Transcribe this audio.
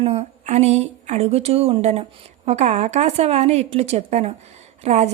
అని అడుగుచూ ఉండెను. ఒక ఆకాశవాణి ఇట్లు చెప్పెను. రాజా.